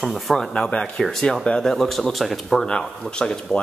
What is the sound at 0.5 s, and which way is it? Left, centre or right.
Speech, left.